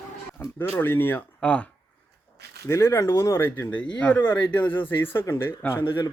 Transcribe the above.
ഇത് റൊളീനിയ. ഇതിൽ 2-3 വെറൈറ്റി ഉണ്ട്. ഈ ഒരു വെറൈറ്റി എന്ന് വെച്ചാൽ സൈസ് ഒക്കെ ഉണ്ട്, പക്ഷെ എന്താ വെച്ചാൽ